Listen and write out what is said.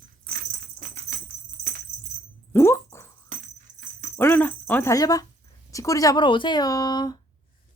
우욱. 얼른 와. 달려봐. 쥐꼬리 잡으러 오세요.